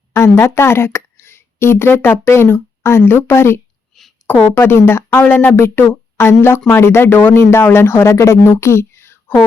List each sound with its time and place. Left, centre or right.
0.3 s speech: left
3.9 s a sound: centre
4.3 s speech: left
5.2 s speech: left